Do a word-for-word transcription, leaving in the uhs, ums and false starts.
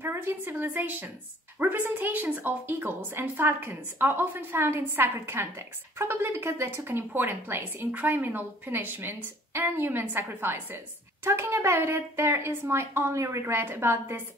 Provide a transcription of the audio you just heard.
Peruvian civilizations. Representations of eagles and falcons are often found in sacred contexts, probably because they took an important place in criminal punishment and human sacrifices. Talking about it, there is my only regret about this.